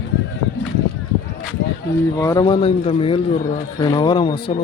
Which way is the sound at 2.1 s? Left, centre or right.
Centre.